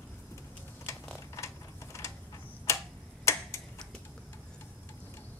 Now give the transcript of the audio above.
(no speech)